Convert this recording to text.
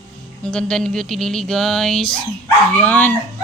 Ang ganda ni Beauty Lily, guys. Ayan.